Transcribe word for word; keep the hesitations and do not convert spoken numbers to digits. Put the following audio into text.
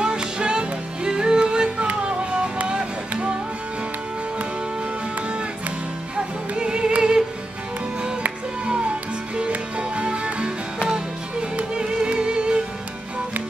Worship you with all of our hearts, and we dance before the King of